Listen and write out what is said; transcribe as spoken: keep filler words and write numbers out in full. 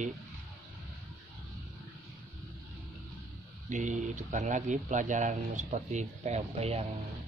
Diitukan lagi pelajaran seperti P M P yang.